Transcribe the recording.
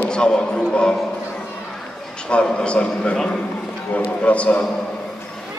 Cała grupa czwarta z Archimedu. Była to praca.